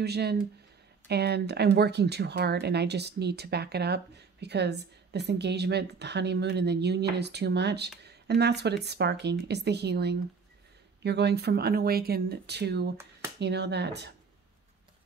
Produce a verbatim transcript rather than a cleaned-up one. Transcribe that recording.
And I'm working too hard and I just need to back it up because this engagement, the honeymoon and the union is too much. And that's what it's sparking, is the healing. You're going from unawakened to, you know, that